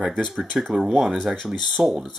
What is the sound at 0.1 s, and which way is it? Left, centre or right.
Speech, centre.